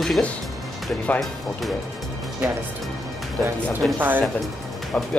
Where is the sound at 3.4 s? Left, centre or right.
Centre.